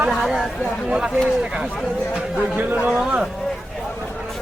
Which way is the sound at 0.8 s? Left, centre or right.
Centre.